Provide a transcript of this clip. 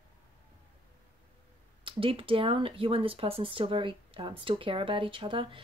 Deep down, you and this person still care about each other.